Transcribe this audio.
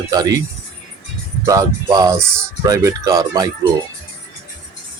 গাড়ি, truck, bus, private car, micro.